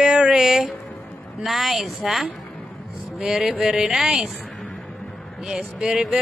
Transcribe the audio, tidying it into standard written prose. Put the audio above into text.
Very nice, huh? It's very, very nice. Yes, very, very.